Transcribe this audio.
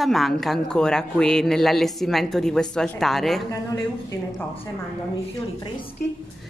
Manca ancora qui nell'allestimento di questo altare? Mancano le ultime cose, mancano i fiori freschi.